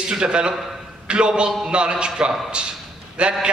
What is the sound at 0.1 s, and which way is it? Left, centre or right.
A man's voice, right.